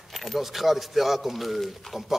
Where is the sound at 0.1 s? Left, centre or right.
Centre.